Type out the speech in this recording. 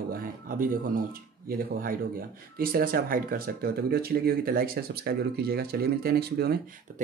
हुआ है। अभी देखो नोच, ये देखो हाइड हो गया। तो इस तरह से आप हाइड कर सकते हो। तो वीडियो अच्छी लगी होगी तो like share subscribe जरूर कीजिएगा। चलिए मिलते हैं नेक्स्ट वीडियो में। तब तक।